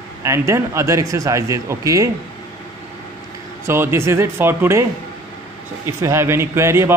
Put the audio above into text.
and then other exercises. Okay, so this is it for today. So if you have any query about